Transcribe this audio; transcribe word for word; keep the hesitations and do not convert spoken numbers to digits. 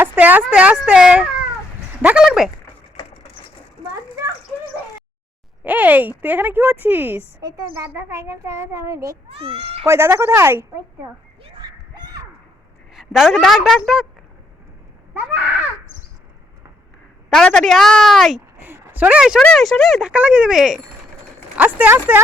আস্তে আস্তে আস্তে, ধাক্কা লাগবে। এই তুই এখানে কি করছিস? এই তো দাদা সাইকেল চালাচ্ছে, আমি দেখছি। কই দাদা কোথায়? ওই তো। দাদাকে ডাক ডাক ডাক, দাদা তাড়াতাড়ি আয়, সরে আয় সরে আয় সরে আয়, ধাক্কা লাগিয়ে দেবে। আস্তে আস্তে।